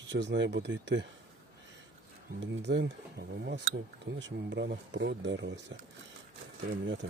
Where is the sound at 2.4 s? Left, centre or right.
Right.